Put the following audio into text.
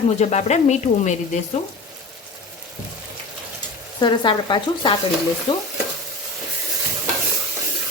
મુજબ આપણે મીઠું ઉમેરી દઈશું. સરસ આપણે પાછું સાતળી લેશું.